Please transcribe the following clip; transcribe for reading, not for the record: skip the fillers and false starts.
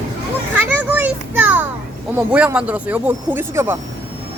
뭐 가르고 있어. 어머, 모양 만들었어. 여보, 고개 숙여봐.